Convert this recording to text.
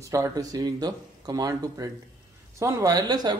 Start receiving the command to print. So on wireless, I